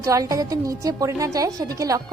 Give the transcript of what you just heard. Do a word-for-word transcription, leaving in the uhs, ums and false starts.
জলটা যাতে নিচে পড়ে না যায় সেদিকে লক্ষ্য।